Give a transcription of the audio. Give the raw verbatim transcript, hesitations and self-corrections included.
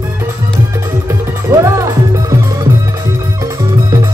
Hurrah!